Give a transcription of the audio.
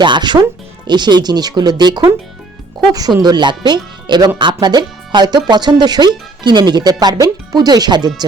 আসুন, এসে এই জিনিসগুলো দেখুন, খুব সুন্দর লাগবে এবং আপনাদের হয়তো পছন্দসই কিনে নিয়ে যেতে পারবেন পুজোয় সাজের জন্য।